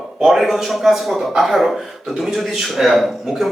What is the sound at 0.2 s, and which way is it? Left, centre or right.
A man's voice, centre.